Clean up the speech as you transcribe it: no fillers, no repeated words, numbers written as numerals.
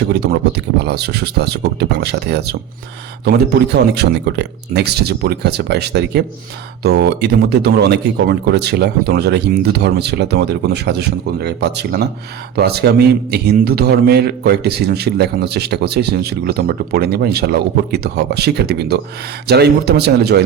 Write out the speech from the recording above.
করি তোমরা প্রত্যেকে ভালো আছো, সুস্থ আছো, কবিতা বাংলার সাথে আছো। তোমাদের পরীক্ষা অনেক সন্নিকটে, নেক্সট যে পরীক্ষা আছে 22 তারিখে। তো ইতিমধ্যে তোমরা অনেকেই কমেন্ট করেছিলে, তোমরা যারা হিন্দু ধর্মে ছিল তোমাদের কোনো সাজেশন কোনো জায়গায় পাচ্ছিলে না। তো আজকে আমি হিন্দু ধর্মের কয়েকটি সৃজনশীল দেখানোর চেষ্টা করছি। সৃজনশীলগুলো তোমরা একটু পড়ে নেবা, ইনশাল্লাহ উপকৃত হবা। শিক্ষার্থীবৃন্দ, যারা এই মুহূর্তে আমার চ্যানেলে জয়েন